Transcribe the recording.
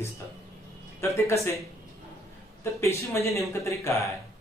दिसतं. तर ते कसे? तर पेशी म्हणजे नेमकं तरी काय?